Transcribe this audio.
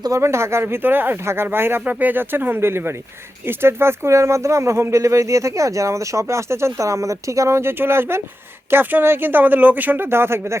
পারবেন ঢাকার ভিতরে, আর ঢাকার বাইরে আপনারা পেয়ে যাচ্ছেন home delivery. Stayed fast courier মাধ্যমে আমরা হোম ডেলিভারি দিয়ে থাকি। আর যারা আমাদের শপে আসতে চান, তারা আমাদের ঠিকানা অনুযায়ী চলে আসবেন। ক্যাপশনে কিন্তু আমাদের লোকেশনটা দেওয়া থাকবে।